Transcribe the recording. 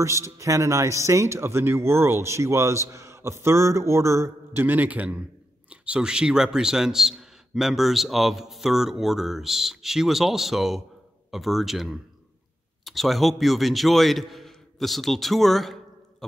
First canonized saint of the New World. She was a third order Dominican, so she represents members of third orders. She was also a virgin. So I hope you've enjoyed this little tour of